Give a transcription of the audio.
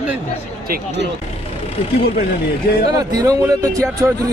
ঠিক। কি বলবেন এটা নিয়ে যে না, তৃণমূলের তো চেয়ার ছড়াছড়ি।